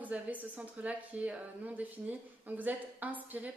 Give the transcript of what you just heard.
Vous avez ce centre-là qui est non défini, donc vous êtes inspiré.